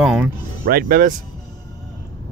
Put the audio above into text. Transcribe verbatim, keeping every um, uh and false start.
Right, Bebes?